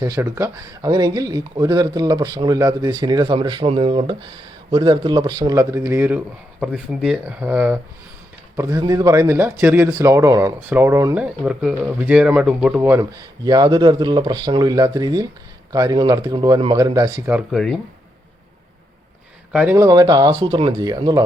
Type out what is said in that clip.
ശേഷം എടുക്കുക. അങ്ങനെയെങ്കിൽ ഈ ഒരു തരത്തിലുള്ള പ്രശ്നങ്ങളില്ലാത്ത രീതിയിൽ ശനിയുടെ സംരക്ഷണം നിന്നുകൊണ്ട് ഒരു തരത്തിലുള്ള പ്രശ്നങ്ങളില്ലാത്ത രീതിയിൽ ഈ ഒരു പ്രതിസന്ധി എന്ന് പറയുന്നില്ല, ചെറിയൊരു സ്ലോ ഡൗൺ ആണ്. സ്ലോ ഡൗണിനെ ഇവർക്ക് വിജയകരമായിട്ട് മുമ്പോട്ട് പോകാനും യാതൊരു തരത്തിലുള്ള പ്രശ്നങ്ങളും ഇല്ലാത്ത രീതിയിൽ കാര്യങ്ങൾ നടത്തിക്കൊണ്ടുപോകാനും മകരം രാശിക്കാർക്ക് കഴിയും. കാര്യങ്ങൾ നന്നായിട്ട് ആസൂത്രണം ചെയ്യുക എന്നുള്ളതാണ്.